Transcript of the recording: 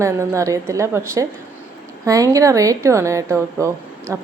എന്നൊന്നും അറിയത്തില്ല. പക്ഷേ ഭയങ്കര റേറ്റുമാണ് കേട്ടോ ഇപ്പോൾ.